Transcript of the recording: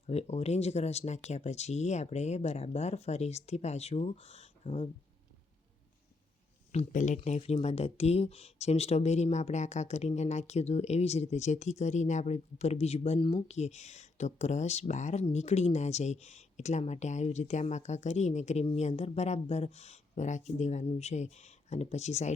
હવે orange crush નાખ્યા પછી આપણે બરાબર ફરીથી પાછું પેલેટ નાઈફની મદદથી જેમ સ્ટ્રોબેરીમાં આપણે આકા કરીને નાખ્યું હતું એવી જ રીતે, જેથી કરીને આપણે ઉપર બીજું બન મૂકીએ તો ક્રશ બહાર નીકળી ના જાય, એટલા માટે આવી રીતે આમ આકા કરીને ક્રીમની અંદર બરાબર રાખી દેવાનું છે. અને પછી સાઈડ.